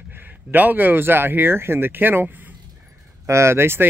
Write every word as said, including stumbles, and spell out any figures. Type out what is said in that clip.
Doggos out here in the kennel. Uh, they stay